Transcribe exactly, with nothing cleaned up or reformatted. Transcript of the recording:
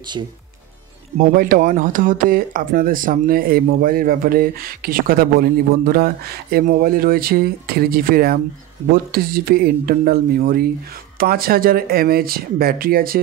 মোবাইলটা অন হতে হতে আপনাদের সামনে এই মোবাইলের ব্যাপারে কিছু কথা বলিনি বন্ধুরা। এই মোবাইলে রয়েছে three GB RAM, বত্রিশ GB internal memory, পাঁচ হাজার এমএএইচ ব্যাটারি আছে।